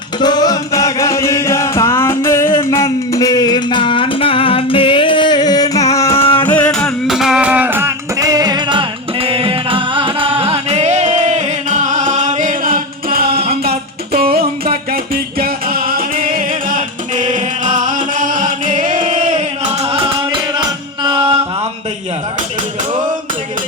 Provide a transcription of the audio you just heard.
தோம் தகதிக. தானே நன்னே நானே நானே நன்னா. நன்னே நன்னே நானே நானே நன்னா. அந்த தோம் தகதிக. நானே நன்னே நானே நானே நன்னா. தாந்தையா. தகதிகோம்.